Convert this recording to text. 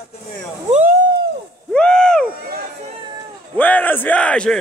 Buenas viagens!